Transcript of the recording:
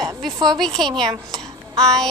Before we came here, I